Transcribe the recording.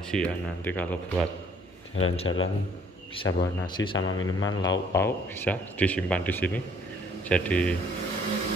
Nasi ya, nanti kalau buat jalan-jalan bisa bawa nasi sama minuman, lauk pauk bisa disimpan di sini. Jadi.